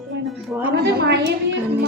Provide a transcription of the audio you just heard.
আমাদের মায়ের।